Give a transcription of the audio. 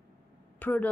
Product.